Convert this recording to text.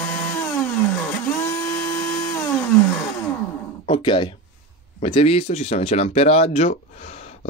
Ok, avete visto, c'è l'amperaggio.